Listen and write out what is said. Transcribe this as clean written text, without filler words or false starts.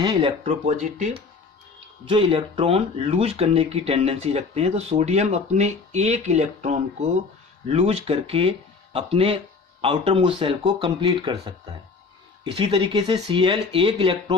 हैं इलेक्ट्रोपॉजिटिव, जो electron lose करने की टेंडेंसी रखते हैं। तो सोडियम अपने एक इलेक्ट्रॉन को लूज करके अपने outer most shell को कंप्लीट कर सकता है। इसी तरीके से Cl एक इलेक्ट्रॉन।